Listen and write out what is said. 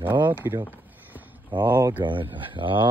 Okie doke. All gone.